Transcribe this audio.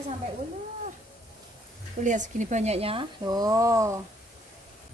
Sampai ulah. Tuh lihat segini banyaknya. Tuh.